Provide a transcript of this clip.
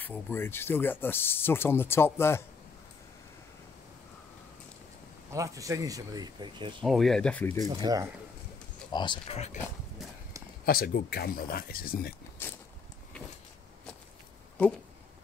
Full bridge. Still got the soot on the top there. I'll have to send you some of these pictures. Oh yeah, definitely do. Look at that. Oh, that's a cracker. That's a good camera, that is, isn't it? Oh.